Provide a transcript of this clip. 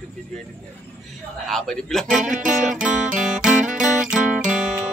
Video editnya. Apa dia bilang?